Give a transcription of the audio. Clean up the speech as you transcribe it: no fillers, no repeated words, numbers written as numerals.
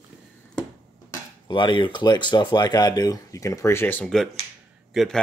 A lot of you collect stuff like I do. You can appreciate some good, good.